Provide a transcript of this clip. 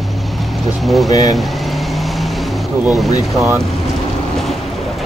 Just move in, do a little recon.